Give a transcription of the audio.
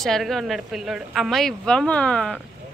హుషారుగా ఉన్నాడు పిల్లోడు. అమ్మ ఇవ్వమా.